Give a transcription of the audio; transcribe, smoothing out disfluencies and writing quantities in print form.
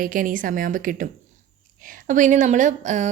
കഴിക്കാൻ ഈ സമയമാകുമ്പോൾ കിട്ടും. അപ്പോൾ ഇനി നമ്മൾ